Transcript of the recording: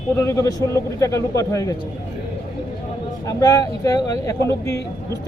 পৌর নিগমের 16 কোটি টাকা লোপাট হয়ে গেছে। আমরা এটা এখন অবধি বুঝতে।